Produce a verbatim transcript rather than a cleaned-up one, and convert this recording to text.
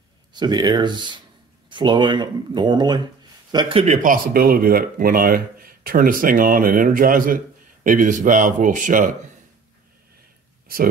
So the air's flowing normally. So that could be a possibility that when I turn this thing on and energize it, maybe this valve will shut. So.